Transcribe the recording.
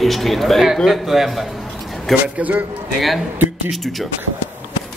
És két belépő. Kettő ember. Következő. Igen. Kis tücsök.